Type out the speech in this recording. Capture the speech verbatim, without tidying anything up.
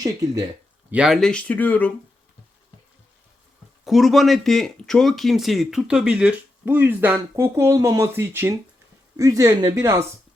Şekilde yerleştiriyorum. Kurban eti çoğu kimseyi tutabilir. Bu yüzden koku olmaması için üzerine biraz